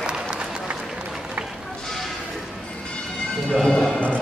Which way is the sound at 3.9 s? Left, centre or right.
Left.